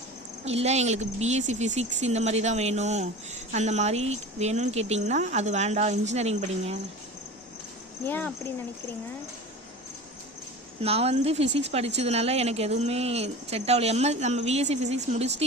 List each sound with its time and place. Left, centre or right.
0.4 s speech: right
8.0 s speech: centre
10.8 s speech: right